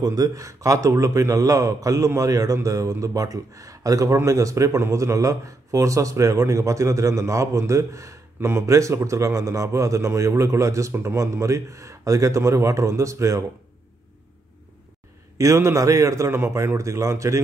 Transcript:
வந்து காற்று உள்ளே போய் நல்லா கல் மாதிரி இடம் இந்த வந்து பாட்டில். அதுக்கப்புறம் நீங்கள் ஸ்ப்ரே பண்ணும்போது நல்லா ஃபோர்ஸாக ஸ்ப்ரே ஆகும். நீங்கள் பார்த்தீங்கன்னா தெரியும், அந்த நாப் வந்து நம்ம பிரேஸில் கொடுத்துருக்காங்க. அந்த நாபு அது நம்ம எவ்வளோக்கு எவ்வளோ அட்ஜஸ்ட் பண்ணுறோமோ அந்த மாதிரி அதுக்கேற்ற மாதிரி வாட்டர் வந்து ஸ்ப்ரே ஆகும். இது வந்து நிறைய இடத்துல நம்ம பயன்படுத்திக்கலாம். செடி.